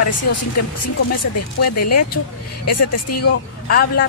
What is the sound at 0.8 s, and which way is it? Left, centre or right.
Speech, left.